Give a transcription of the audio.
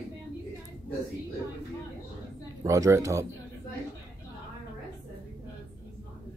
Does he live with you? Roger at top. But the IRS said because he's not his.